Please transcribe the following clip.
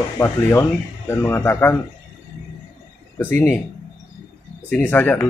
Batlion dan mengatakan ke sini saja.